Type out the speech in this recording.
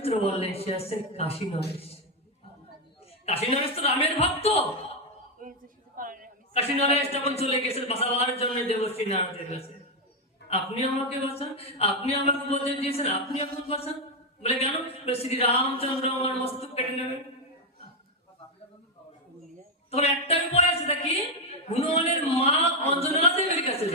বললে এসে আসছেন কাশী নরেশ। কাশী নরেশ তো রামের ভক্ত। কাশী নরেশ তখন চলে গেছেন বাঁচাবার জন্য দেবর্ষি নারদের কাছে। আপনি আমাকে বাঁচান, আপনি আমাকে বলে দিয়েছেন, আপনি এখন বাঁচান। বলে কেন? শ্রী রামচন্দ্র আমার মস্তক কেটে নেবে। তখন একটা উপায় আছে, কি? হনুমানের মা অঞ্জনা দেবীর কাছে।